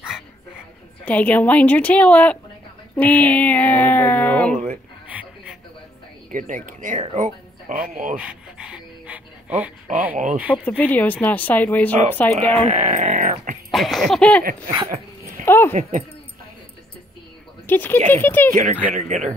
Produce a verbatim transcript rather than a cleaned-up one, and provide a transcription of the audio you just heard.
Daggone, wind your tail up. I wonder if I can get a hold of it. Get that, get there. Oh, almost. Oh, almost. Hope the video is not sideways or Oh. upside down. Oh. Get, get, get, get, get. Get her, get her, get her.